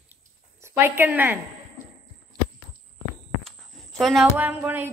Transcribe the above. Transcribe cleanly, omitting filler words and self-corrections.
Spike and Man. So now I'm gonna